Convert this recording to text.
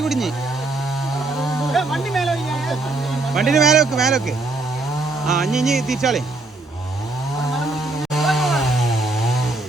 കുടിഞ്ഞ്. വണ്ടിന്റെ മേലെ വെക്ക്, മേലെ വെക്ക്. ആ, ഇനി തിരിച്ചാളേ.